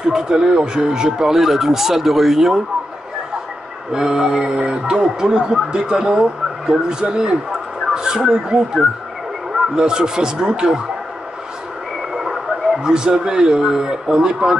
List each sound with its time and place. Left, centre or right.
0.1 s speech: centre
3.9 s speech: centre
5.0 s speech: centre
9.8 s speech: centre
12.1 s speech: centre